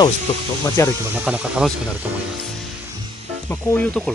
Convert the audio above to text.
を知っとくと街歩きもなかなか楽しくなると思います。こういうところ。